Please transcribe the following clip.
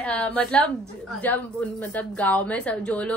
मतलब जब मतलब गांव में सब जो लोग।